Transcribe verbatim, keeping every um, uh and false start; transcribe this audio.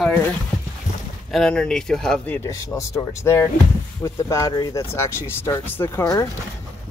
Tire. And underneath you'll have the additional storage there with the battery that's actually starts the car.